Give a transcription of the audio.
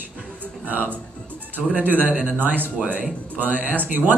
So we're going to do that in a nice way by asking you one.